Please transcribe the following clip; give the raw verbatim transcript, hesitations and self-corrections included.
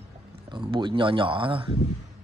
Bụi nhỏ nhỏ thôi.